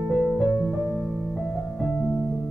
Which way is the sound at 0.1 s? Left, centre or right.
Centre.